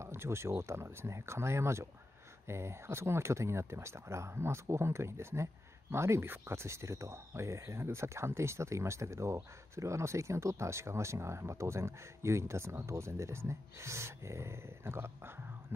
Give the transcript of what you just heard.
城主太田のですね、金山城、あそこが拠点になってましたから、あそこを本拠にですね、ある意味復活してると、さっき反転したと言いましたけど、それは政権を取った足利氏が、当然優位に立つのは当然でですね、なんか